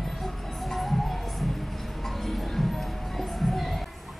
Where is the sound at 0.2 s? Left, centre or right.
Centre.